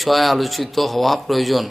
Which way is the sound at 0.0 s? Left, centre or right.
Centre.